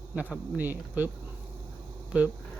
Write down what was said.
นะครับ นี่ปึ๊บ ปึ๊บ